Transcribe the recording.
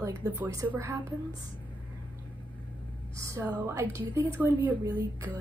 Like the voiceover happens. So I do think it's going to be a really good